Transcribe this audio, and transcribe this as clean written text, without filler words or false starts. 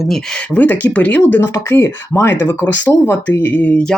Дні. Ви такі періоди навпаки маєте використовувати.